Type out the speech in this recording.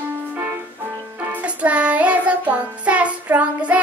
As sly as a fox, as strong as a